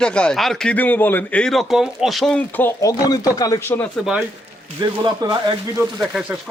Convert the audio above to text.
টাকায়। আর কি দিমু বলেন, এইরকম অসংখ্য অগণিত কালেকশন আছে ভাই, যেগুলো আপনারা এক ভিডিওতে দেখায় শেষ।